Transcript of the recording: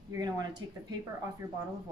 You're going to want to take the paper off your bottle of